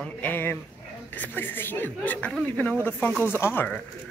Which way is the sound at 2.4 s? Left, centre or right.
Left.